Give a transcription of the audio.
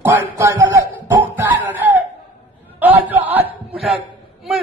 कोई कोई दुखता है। आज मुझे मैं।